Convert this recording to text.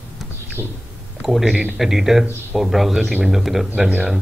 Code editor और browser की window के दरमियान।